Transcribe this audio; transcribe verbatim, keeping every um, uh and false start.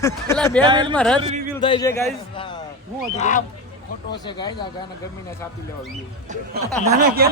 એટલે બે મિનિટમાં રથ રિવીલ થાય છે ગાઈસ. હું હતું? ખોટો છે ગાઈસ, આ ગાના ગમીને છાપી લેવા ગયું. ના ના.